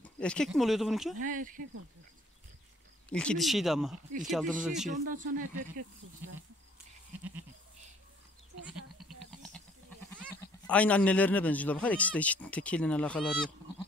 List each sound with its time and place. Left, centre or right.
0.0 s speech: centre
1.1 s speech: right
3.1 s speech: centre
4.8 s speech: right
9.3 s goat: centre
10.3 s speech: centre